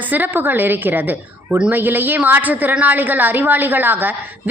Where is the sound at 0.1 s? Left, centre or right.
Right.